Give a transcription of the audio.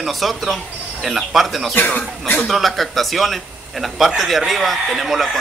Nosotros, en las partes, nosotros las captaciones, en las partes de arriba tenemos la